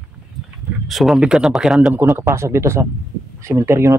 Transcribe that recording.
Sobrang bigat ng pakiramdam ko nakapasok dito sa sementeryo na.